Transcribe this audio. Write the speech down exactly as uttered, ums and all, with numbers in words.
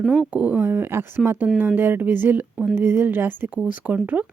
ಕೂ ಅಕಸ್ಮಾತ್ ಒಂದೊಂದೆರಡು ವಿಸಿಲ್, ಒಂದು ವಿಸಿಲ್ ಜಾಸ್ತಿ ಕೂಗಿಸ್ಕೊಂಡ್ರು.